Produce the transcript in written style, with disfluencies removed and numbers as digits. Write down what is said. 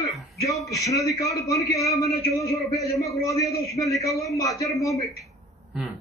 जब शनाख्ती कार्ड बन के आया, मैंने 1400 रुपया जमा करवा दिया, तो उसमें लिखा हुआ महाजर मोमिट।